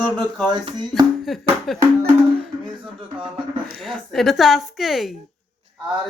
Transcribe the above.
জন্য খাওয়াইছি, এখন আবার মেয়ের জন্য খাওয়া লাগতেছে, ঠিক আছে? এটা তো আজকেই। আর।